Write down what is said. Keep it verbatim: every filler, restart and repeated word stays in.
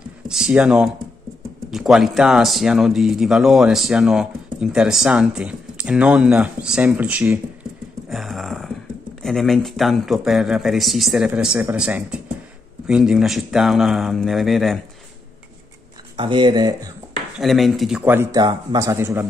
siano di qualità, siano di, di valore, siano interessanti e non semplici eh, elementi tanto per, per esistere, per essere presenti. Quindi una città una, deve avere, avere elementi di qualità basati sulla